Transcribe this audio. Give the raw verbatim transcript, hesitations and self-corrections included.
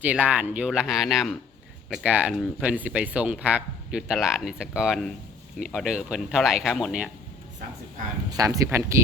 จร้านอยู่ละหาน้ำแล้วก็อันเพิ่นสิไปส่งพักอยู่ตลาดนี่สะก่อนนี่ออเดอร์เพิ่นเท่าไหร่คะหมดเนี่ย สามสิบพัน สามสิบพันกีบ.